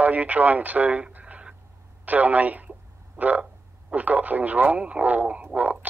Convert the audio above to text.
Are you trying to tell me that we've got things wrong, or what?